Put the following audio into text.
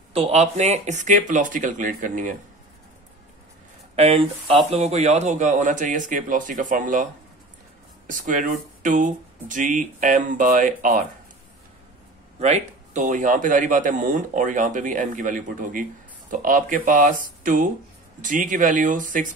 तो आपने escape velocity calculate करनी है एंड आप लोगों को याद होगा, होना चाहिए एस्केप वेलोसिटी का formula square root 2 GM by R, right. तो यहां पे जाहिर बात है मून और यहां पे भी एम की वैल्यू पुट होगी। तो आपके पास 2 जी की वैल्यू 6।